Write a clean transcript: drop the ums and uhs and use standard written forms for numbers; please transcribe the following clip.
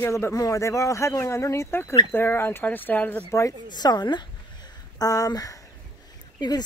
Here a little bit more. They're all huddling underneath their coop there. I'm trying to stay out of the bright sun. You can